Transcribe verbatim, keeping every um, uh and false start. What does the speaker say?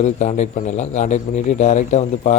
Contact பண்ணலாம். Contact பண்ணிவிட்டு டேரெக்டாக வந்து பா.